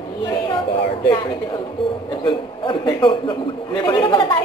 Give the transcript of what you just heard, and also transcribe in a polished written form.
Yes. Party. Sa episode 2. Episode Hindi, Hindi na pala tayo.